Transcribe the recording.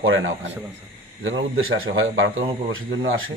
করে না ওখানে, যে কোনো উদ্দেশ্যে আসে, হয় ভারতের অনুপ্রবেশের জন্য আসে।